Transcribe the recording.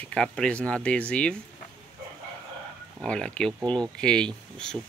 Ficar preso no adesivo. Olha, aqui eu coloquei o